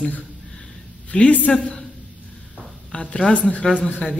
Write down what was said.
Флисов от разных-разных овец.